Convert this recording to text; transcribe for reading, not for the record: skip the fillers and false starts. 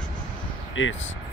It's